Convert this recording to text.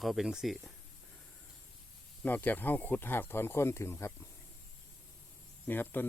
เขาเป็นจั่งซี้ นอกจากเฮาขุดหากถอนโคนถิ่มครับ นี่ครับต้น